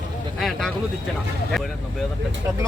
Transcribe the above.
হ্যাঁ, টাকাগুলো দিচ্ছে না। 90,000 টাকা।